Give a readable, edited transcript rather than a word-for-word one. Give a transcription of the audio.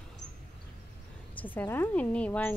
చూసారా ఎన్ని 1.